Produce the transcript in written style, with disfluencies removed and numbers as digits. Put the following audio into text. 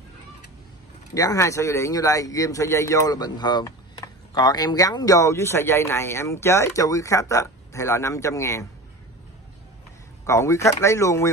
Gắn hai sợi dây điện vô đây, ghim sợi dây vô là bình thường. Còn em gắn vô với sợi dây này em chế cho quý khách á thì là 500 ngàn. Còn quý khách lấy luôn nguyên.